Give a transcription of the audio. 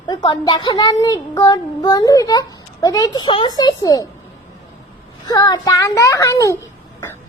ওই দেখা যায়নি বন্ধুটা, ওটা একটু সমস্যা হয়েছে। হ্যাঁ, টান দেওয়া হয়নি।